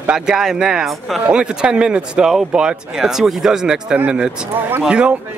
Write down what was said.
But I got him now. Only for 10 minutes though, but let's see what he does in the next 10 minutes. You know,